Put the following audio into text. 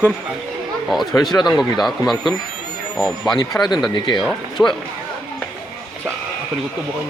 절실하단 겁니다. 그만큼 많이 팔아야 된다는 얘기예요. 좋아요. 자, 그리고 또 뭐가